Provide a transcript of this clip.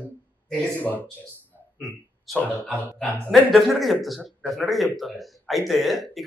తెలిసి వర్క్ చేస్తున్నారు. సో అదొక ఆన్సర్. నేను డెఫినెట్గా చెప్తా సార్, డెఫినెట్గా చెప్తా. అయితే.